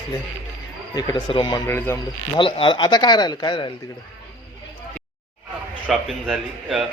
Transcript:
इकडे सर्व मंडळी जमले. झालं. आता काय राहिलं, काय राहिलं तिकडे? शॉपिंग झाली.